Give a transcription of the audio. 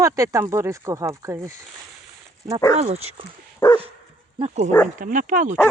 А ти там, Бориско, гавкаєш? На палочку? На кого він там? На палочку?